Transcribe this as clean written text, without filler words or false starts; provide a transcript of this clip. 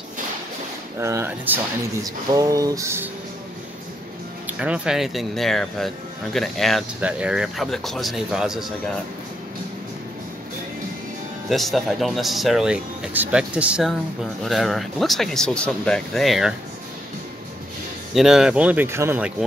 I didn't sell any of these bowls. I don't know if I had anything there, but I'm going to add to that area. Probably the cloisonne vases I got. This stuff I don't necessarily expect to sell, but whatever. It looks like I sold something back there. You know, I've only been coming like